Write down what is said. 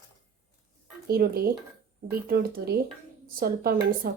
ಈರುಳ್ಳಿ, ಬೀಟ್ರೂಟ್ ತುರಿ, ಸ್ವಲ್ಪ ಮೆಣಸು.